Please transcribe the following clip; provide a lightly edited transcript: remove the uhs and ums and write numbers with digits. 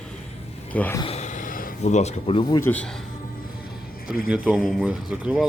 Так, будь ласка, полюбуйтесь. 3 дні тому ми закривали.